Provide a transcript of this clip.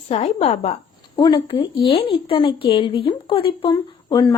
சாய்பாபா. உனக்கு ஏன் இத்தனை கேள்வியும் கொதிப்பும்? உன்